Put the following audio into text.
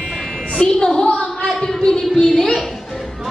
Sino ho ang ating pinipili?